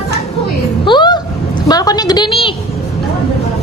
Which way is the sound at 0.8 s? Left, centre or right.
Centre.